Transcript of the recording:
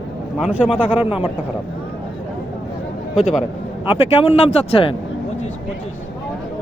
মানুষের মাথা খারাপ না আমারটা খারাপ হতে পারে। আপনি কেমন দাম চাচ্ছেন? 25।